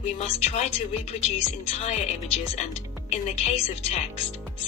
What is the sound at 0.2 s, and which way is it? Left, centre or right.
Speech, centre.